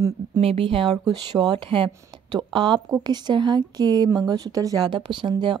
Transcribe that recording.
में भी हैं और कुछ शॉर्ट हैं। तो आपको किस तरह के मंगलसूत्र ज़्यादा पसंद है?